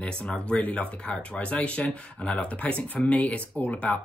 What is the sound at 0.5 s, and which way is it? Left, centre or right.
Speech, left.